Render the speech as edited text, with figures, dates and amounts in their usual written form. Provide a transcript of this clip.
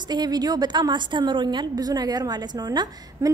ይሄ ቪዲዮ በጣም አስተምሮኛል ብዙ ነገር ማለት ነው እና።